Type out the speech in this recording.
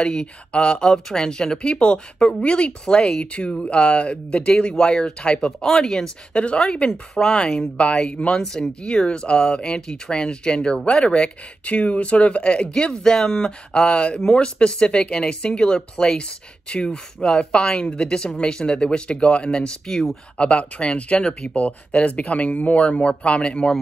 Of transgender people, but really play to the Daily Wire type of audience that has already been primed by months and years of anti-transgender rhetoric to sort of give them more specific and a singular place to find the disinformation that they wish to go out and then spew about transgender people that is becoming more and more prominent and more and